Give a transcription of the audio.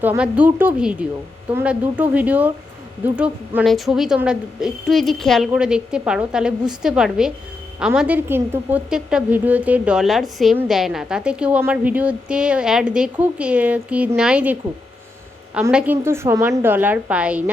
তো আমার দুটো ভিডিও, তোমরা দুটো ভিডিও, দুটো মানে ছবি তোমরা একটু যদি খেয়াল করে দেখতে পারো তাহলে বুঝতে পারবে আমাদের কিন্তু প্রত্যেকটা ভিডিওতে ডলার সেম দেয় না। তাতে কেউ আমার ভিডিওতে অ্যাড দেখুক কি নাই দেখুক, আমরা কিন্তু সমান ডলার পাই না।